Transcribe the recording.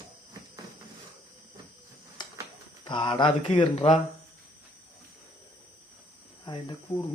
താടാ, അത് കീറണ്ടാ അതിന്റെ.